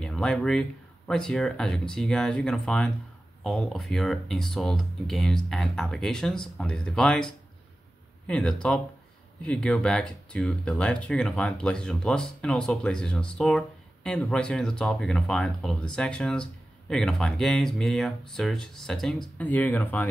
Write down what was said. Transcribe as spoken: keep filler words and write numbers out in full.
Game library. Right here, as you can see guys, you're gonna find all of your installed games and applications on this device. Here in the top, if you go back to the left, you're gonna find PlayStation Plus and also PlayStation Store. And right here in the top, you're gonna find all of the sections. You're gonna find games, media, search, settings, and here you're gonna find